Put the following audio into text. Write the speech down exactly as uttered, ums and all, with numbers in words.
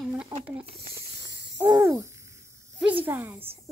I'm gonna open it. Oh, Fizzy Faz.